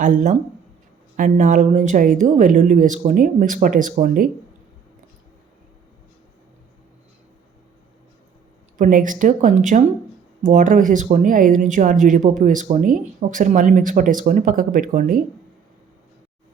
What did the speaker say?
అల్లం అండ్ 4 నుంచి 5 వెల్లుల్లి వేసుకొని మిక్స్ పట్టేసుకోండి. ఇప్పుడు నెక్స్ట్ కొంచెం వాటర్ వేసేసుకొని 5 నుంచి 6 జీడిపప్పు వేసుకొని ఒకసారి మళ్ళీ మిక్స్ పట్టేసుకొని పక్కకు పెట్టుకోండి.